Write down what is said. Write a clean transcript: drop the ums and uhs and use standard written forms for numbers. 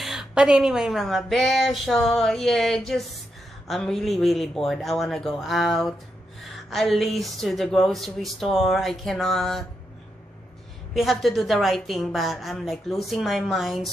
But anyway, mga besho, yeah, just, I'm really, really bored. I want to go out, at least to the grocery store. I cannot. We have to do the right thing, but I'm like losing my mind.